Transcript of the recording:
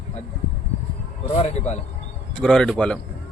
Guravareddypalem. Guravareddypalem.